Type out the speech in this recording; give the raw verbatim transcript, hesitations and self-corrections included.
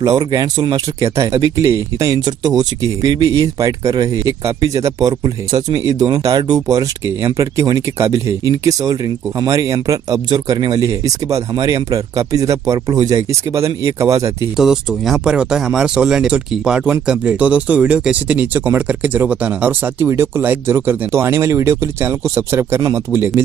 Flower grand soul master कहता है अभी के लिए इतना इंजर तो हो चुकी है, फिर भी ये फाइट कर रहे हैं, ये काफी ज्यादा पावरफुल है। सच में ये दोनों star do forest के एम्परर के होने के काबिल है। इनकी सोल रिंग को हमारे एम्परर ऑब्जर्व करने वाली है। इसके बाद हमारे एम्परर काफी ज्यादा पावरफुल हो जाएगी। इसके बाद हम एक आवाज आती है। तो दोस्तों यहाँ पर होता है हमारा soul land episode की part one complete. तो दोस्तों वीडियो कैसी थी नीचे कमेंट करके जरूर बताना और साथ ही वीडियो को लाइक जरूर कर देना। तो आने वाली वीडियो के लिए चैनल को सब्सक्राइब करना मत भूलिएगा।